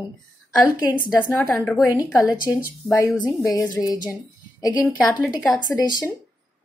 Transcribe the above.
Alkanes does not undergo any color change by using Baeyer's reagent. Again, catalytic oxidation.